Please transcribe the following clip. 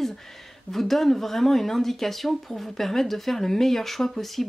Vous donne vraiment une indication pour vous permettre de faire le meilleur choix possible.